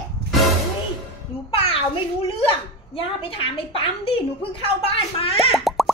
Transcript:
เฮ้ยหนูเปล่าไม่รู้เรื่องย่าไปถามไอ้ปั๊มดิหนูเพิ่งเข้าบ้านมา